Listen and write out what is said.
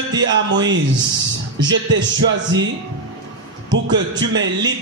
Dit à Moïse, je t'ai choisi pour que tu me libères.